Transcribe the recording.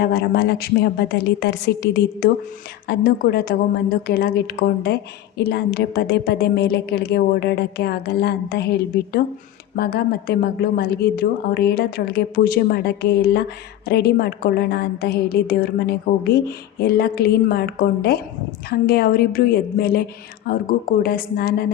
ವರಮಹಾಲಕ್ಷ್ಮಿ ಹಬ್ಬದಲ್ಲಿ ತರಿಸಿಟ್ಟಿದ್ದಿತ್ತು, ಅದನ್ನೂ ಕೂಡ ತೊಗೊಂಬಂದು ಕೆಳಗಿಟ್ಕೊಂಡೆ. ಇಲ್ಲಾಂದರೆ ಪದೇ ಪದೇ ಮೇಲೆ ಕೆಳಗೆ ಓಡಾಡೋಕ್ಕೆ ಆಗಲ್ಲ ಅಂತ ಹೇಳಿಬಿಟ್ಟು. ಮಗ ಮತ್ತು ಮಗಳು ಮಲಗಿದ್ರು. ಅವ್ರು ಹೇಳೋದ್ರೊಳಗೆ ಪೂಜೆ ಮಾಡೋಕ್ಕೆ ಎಲ್ಲ ರೆಡಿ ಮಾಡ್ಕೊಳ್ಳೋಣ ಅಂತ ಹೇಳಿ ದೇವ್ರ ಮನೆಗೆ ಹೋಗಿ ಎಲ್ಲ ಕ್ಲೀನ್ ಮಾಡಿಕೊಂಡೆ. ಹಾಗೆ ಅವರಿಬ್ಬರು ಎದ್ಮೇಲೆ ಅವ್ರಿಗೂ ಕೂಡ ಸ್ನಾನನ.